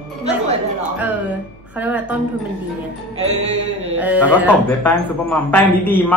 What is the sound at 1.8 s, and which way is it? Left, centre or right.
Speech, centre.